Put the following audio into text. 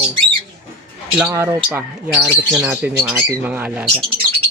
Ilang araw pa, i-harvest na natin yung ating mga alaga.